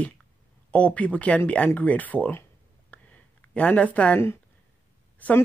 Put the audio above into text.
how people can be ungrateful. You understand?